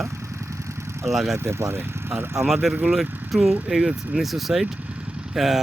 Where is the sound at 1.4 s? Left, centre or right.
Right.